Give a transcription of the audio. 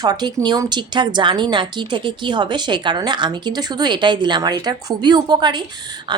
সঠিক নিয়ম ঠিকঠাক জানি না কি থেকে কি হবে, সেই কারণে আমি কিন্তু শুধু এটাই দিলাম। আর এটা খুবই উপকারী।